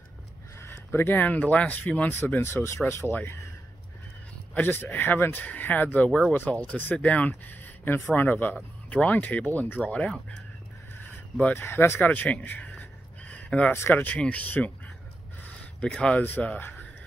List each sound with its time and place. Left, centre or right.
0.6 s speech: left
4.6 s speech: left
11.5 s speech: left
13.7 s speech: left
15.4 s a sound: centre
16.2 s speech: left